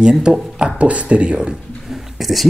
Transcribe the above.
A posteriori, es decir,